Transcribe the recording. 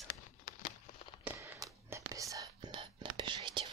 Написа... На, напишите.